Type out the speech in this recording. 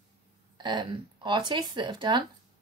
artists that have done.